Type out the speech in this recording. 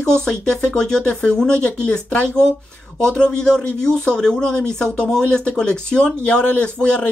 Soy Tefe Coyote F1 y aquí les traigo otro video review sobre uno de mis automóviles de colección y ahora les voy a